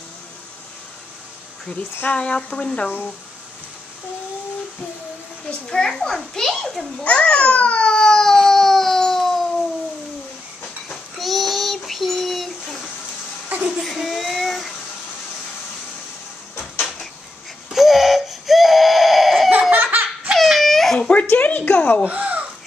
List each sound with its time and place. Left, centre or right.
2.0 s speech: centre
5.7 s a child's voice: centre
7.1 s babbling: centre
11.1 s child singing: centre
17.6 s a sound: centre
19.7 s laughter: right
20.3 s a sound: centre
21.1 s a woman's voice: left
22.0 s babbling: right